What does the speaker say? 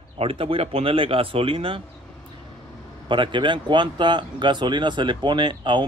Ahorita voy a ir a ponerle gasolina para que vean cuánta gasolina se le pone a un